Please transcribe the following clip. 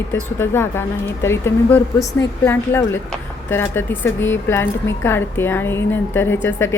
इथं सुद्धा जागा नाही. तर इथं मी भरपूर स्नेक प्लांट लावलेत. तर आता ती सगळी प्लांट मी काढते आणि नंतर ह्याच्यासाठी.